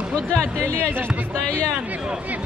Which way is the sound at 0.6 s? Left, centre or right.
Right.